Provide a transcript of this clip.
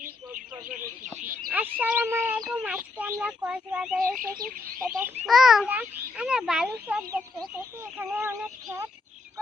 আসসালামু আলাইকুম। আজকে আমরা কক্সবাজারে এসেছি। এটা আমরা বালু চর দেখতে এসেছি। এখানে অনেক ক্ষেত।